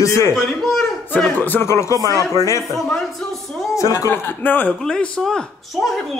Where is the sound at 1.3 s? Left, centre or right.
Left.